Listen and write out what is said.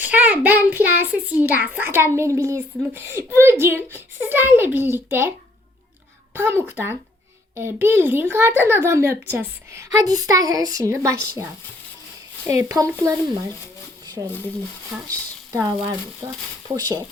Ben Prenses Hira. Zaten beni biliyorsunuz. Bugün sizlerle birlikte pamuktan bildiğin kardan adam yapacağız. Hadi isterseniz şimdi başlayalım. Pamuklarım var. Şöyle bir miktar daha var burada. Poşet.